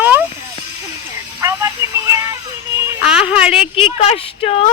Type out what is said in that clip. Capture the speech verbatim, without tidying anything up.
আমাকে নিয়ে আসিনি। আহারে কি কষ্ট।